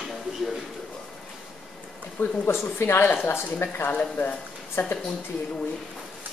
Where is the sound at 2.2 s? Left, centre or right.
Left.